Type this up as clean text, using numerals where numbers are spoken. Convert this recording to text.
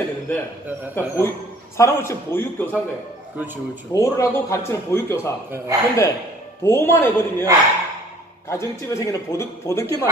되는데, 그러니까 사람을 치면 보육교사인 거예요. 그렇죠, 그렇죠. 보호를 하고 가르치는 보육교사. 근데 보호만 해버리면 가정집에 생기는 보등기만.